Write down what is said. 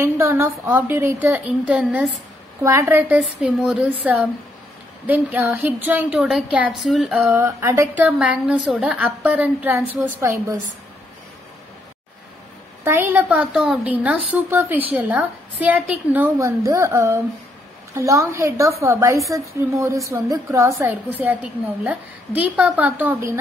Tendon of obturator internus, quadratus femoris, then hip ஜாயிண்டோட capsule, adductor மேக்னஸோட Appar and transverse fibres. தைல பார்த்தோம் அப்படின்னா சூப்பர்ஃபிஷியலா sciatic nerve வந்து long head of biceps femoris வந்து cross ஆயிருக்கும் sciatic நர்வ்ல. டீப்பா பார்த்தோம் அப்படின்னா.